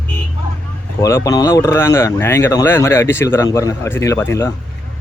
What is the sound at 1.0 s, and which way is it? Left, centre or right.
Speech, centre.